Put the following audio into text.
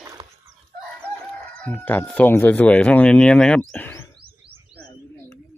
กัดทรงสวยๆทรงเนียนๆนะครับ